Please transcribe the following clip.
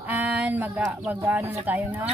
And mag ano na tayo na.